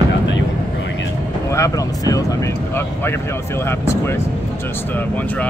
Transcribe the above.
That you were going in? Well, it happened on the field. I mean, like everything on the field, it happens quick. Just one drive.